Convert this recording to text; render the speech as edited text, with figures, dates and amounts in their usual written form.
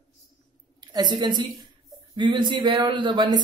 As you can see, we will see where all the 1 is